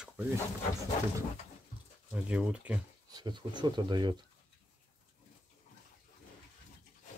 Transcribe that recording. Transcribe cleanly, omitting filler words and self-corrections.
Повесить, потому что тут где утки свет хоть что-то дает.